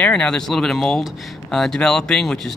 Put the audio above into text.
Now there's a little bit of mold developing, which is